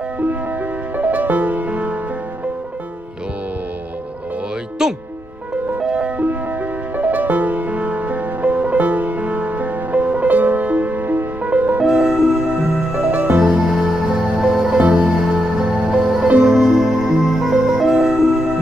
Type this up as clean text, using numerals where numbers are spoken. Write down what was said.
よーい、ドン。